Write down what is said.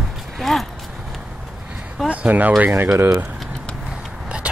Yeah. What? So now we're gonna go to the